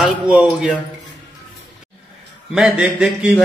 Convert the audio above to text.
मालपुआ हो गया। मैं देख देख के।